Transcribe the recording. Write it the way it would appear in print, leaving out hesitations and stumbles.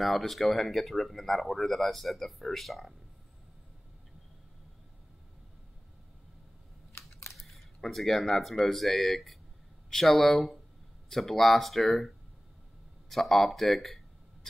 Now I'll just go ahead and get to ripping in that order that I said the first time. Once again, that's Mosaic Cello to Blaster to Optic to